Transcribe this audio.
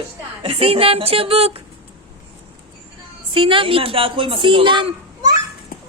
Sinem çabuk. Sinem Eymen daha koymasın. Sinem.